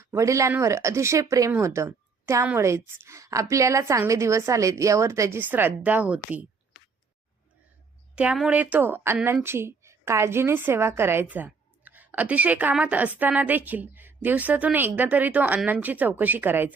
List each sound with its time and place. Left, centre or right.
0.0 s a woman's voice: right
5.4 s a woman's voice: right
8.1 s a woman's voice: centre; by 11.3 s right
11.3 s a sound: right
12.8 s a woman's voice: right